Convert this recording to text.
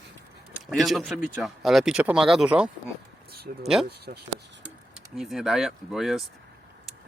Jest do przebicia. Ale picie pomaga dużo? 3,26. Nic nie daje, bo jest.